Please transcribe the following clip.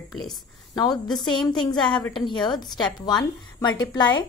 Place. Now the same things I have written here. Step 1, multiply.